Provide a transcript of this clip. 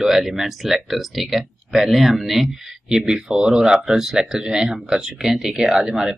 Element selectors, ठीक है। पहले हमने ये बिफोर और आफ्टर सेलेक्टर जो है हम कर चुके हैं, ठीक है। आज हमारे